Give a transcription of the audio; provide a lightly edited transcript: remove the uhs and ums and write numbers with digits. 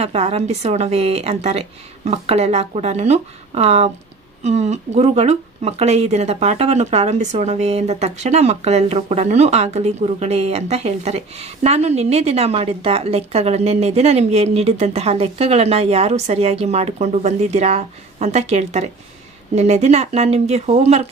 ಪ್ರಾರಂಭಿಸೋಣವೇ ಅಂತಾರೆ. ಮಕ್ಕಳೆಲ್ಲ ಕೂಡ ಗುರುಗಳು ಮಕ್ಕಳೇ, ಈ ದಿನದ ಪಾಠವನ್ನು ಪ್ರಾರಂಭಿಸೋಣವೇ ಎಂದ ತಕ್ಷಣ ಮಕ್ಕಳೆಲ್ಲರೂ ಕೂಡ ಆಗಲಿ ಗುರುಗಳೇ ಅಂತ ಹೇಳ್ತಾರೆ. ನಾನು ನಿನ್ನೆ ದಿನ ಮಾಡಿದ್ದ ಲೆಕ್ಕಗಳ, ನಿನ್ನೆ ದಿನ ನಿಮಗೆ ನೀಡಿದ್ದಂತಹ ಲೆಕ್ಕಗಳನ್ನು ಯಾರು ಸರಿಯಾಗಿ ಮಾಡಿಕೊಂಡು ಬಂದಿದ್ದೀರಾ ಅಂತ ಕೇಳ್ತಾರೆ. ನಿನ್ನೆ ದಿನ ನಾನು ನಿಮಗೆ ಹೋಮ್ವರ್ಕ್.